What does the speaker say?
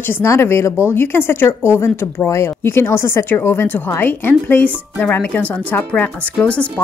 Is not available, you can set your oven to broil. You can also set your oven to high and place the ramekins on top rack as close as possible.